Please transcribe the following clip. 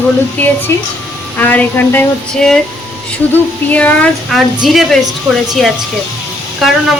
হলুদ দিয়েছি। আর এখানটায় হচ্ছে শুধু পেঁয়াজ আর জিরে পেস্ট করেছি আজকে, কারণ।